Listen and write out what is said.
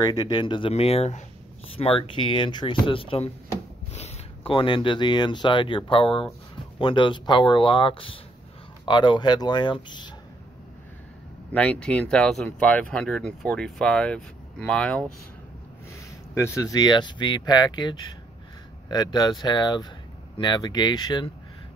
Integrated into the mirror, smart key entry system. Going into the inside, your power windows, power locks, auto headlamps, 19,545 miles. This is the SV package. That does have navigation,